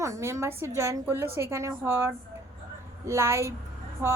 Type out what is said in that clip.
Membership join করলে সেখানে hot live.